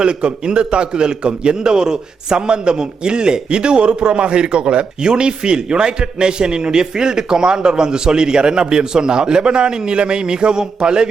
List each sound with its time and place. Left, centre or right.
0.0 s a man's voice: right